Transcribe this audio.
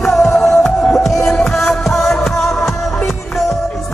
We're in, out, on, up, and below.